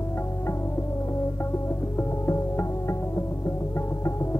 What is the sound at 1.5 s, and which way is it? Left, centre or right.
Music, left.